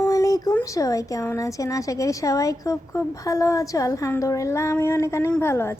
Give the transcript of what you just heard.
আলাইকুম, সবাই কেমন আছেন? আশা করি সবাই খুব খুব ভালো আছো। আলহামদুলিল্লাহ, আমি অনেক অনেক ভালো আছি।